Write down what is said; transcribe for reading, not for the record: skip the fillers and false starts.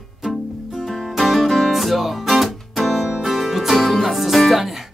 Co? Bo co po nas zostanie?